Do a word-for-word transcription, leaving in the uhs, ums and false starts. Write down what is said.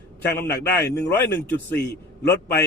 ชั่งน้ำหนักได้ หนึ่งร้อยหนึ่งจุดสี่ ลดไป